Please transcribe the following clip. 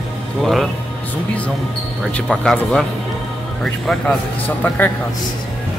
Tô Bora. Zumbizão. Partir pra casa agora? Partir pra casa, aqui só tá carcaça.